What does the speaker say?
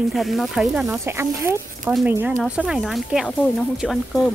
Thật nó thấy là nó sẽ ăn hết. Con mình á, nó suốt ngày nó ăn kẹo thôi, nó không chịu ăn cơm.